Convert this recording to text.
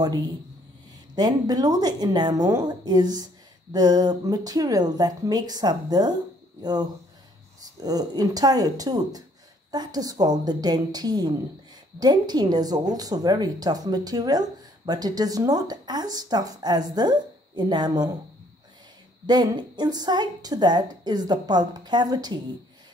Body. Then below the enamel is the material that makes up the entire tooth. That is called the dentine. Dentine is also very tough material, but it is not as tough as the enamel. Then inside to that is the pulp cavity.